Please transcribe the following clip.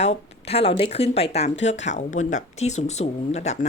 ถ้าเราได้ขึ้นไปตามเทือกเขาบนแบบที่สูงๆระดับ